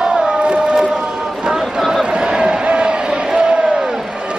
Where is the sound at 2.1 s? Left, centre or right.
Right.